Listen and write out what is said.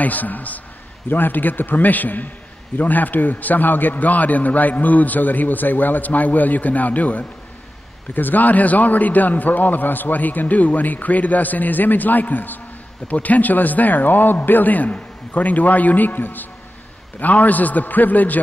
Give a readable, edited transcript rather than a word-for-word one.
License. You don't have to get the permission. You don't have to somehow get God in the right mood so that He will say, well, it's my will, you can now do it. Because God has already done for all of us what He can do when He created us in His image likeness. The potential is there, all built in, according to our uniqueness. But ours is the privilege